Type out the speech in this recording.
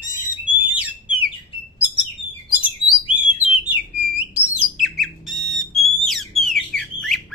(no speech)